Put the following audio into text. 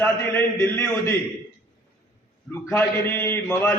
લઈને દિલ્હી સુધી લુખાગીરી, મવાલી.